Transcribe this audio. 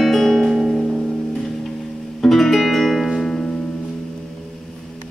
(no speech)